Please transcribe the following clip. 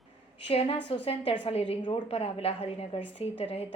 શહેરના Susen Tarsali ring road પર આવેલા હરિનગર સ્થિત રહેતા.